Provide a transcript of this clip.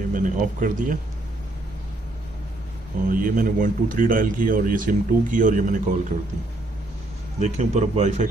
मैंने ऑफ कर दिया और ये मैंने 123 डायल किया और ये सिम 2 किया और ये मैंने कॉल कर दी। देखें ऊपर अब वाईफाई।